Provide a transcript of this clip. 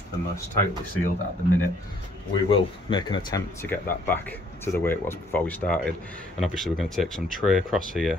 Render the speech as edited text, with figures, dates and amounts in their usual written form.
the most tightly sealed at the minute. We will make an attempt to get that back to the way it was before we started, and obviously we're going to take some tray across here.